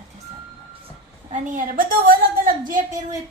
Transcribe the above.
આની યાર બધું અલગ અલગ જે પહેરવું એ.